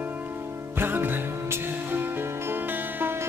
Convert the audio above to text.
Pragnę Cię.